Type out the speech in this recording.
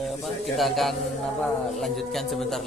Kita akan lanjutkan sebentar.